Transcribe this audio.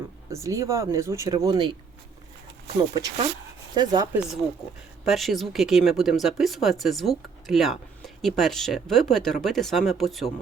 Зліва внизу червоний кнопочка — це запис звуку. Перший звук, який ми будемо записувати, це звук ля. І перше, ви будете робити саме по цьому.